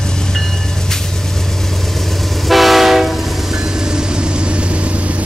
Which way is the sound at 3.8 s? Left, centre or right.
Centre.